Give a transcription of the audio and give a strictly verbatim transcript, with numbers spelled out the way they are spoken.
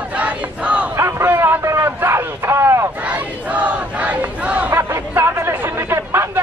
हाम्रो आन्दोलन जारी छ। कथित चारदलीय सिन्डिकेट।